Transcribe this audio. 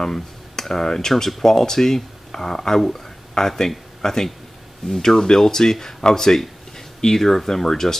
In terms of quality, I think durability, I would say either of them are just